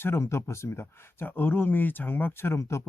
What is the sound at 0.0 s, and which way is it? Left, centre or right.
Speech, left.